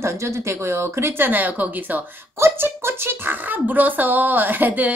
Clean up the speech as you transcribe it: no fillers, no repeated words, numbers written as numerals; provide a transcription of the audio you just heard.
던져도 되고요. 그랬잖아요. 거기서 꼬치꼬치 다 물어서 애들.